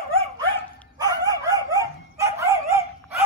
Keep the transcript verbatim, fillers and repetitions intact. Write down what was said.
(no speech)